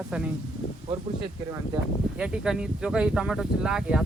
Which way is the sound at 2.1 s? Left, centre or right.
Centre.